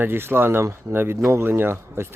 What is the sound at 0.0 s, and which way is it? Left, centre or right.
Speech, right.